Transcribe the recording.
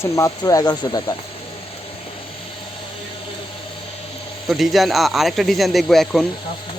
মাত্র 1100 টাকা। তো ডিজাইন আরেকটা ডিজাইন দেখবো এখন।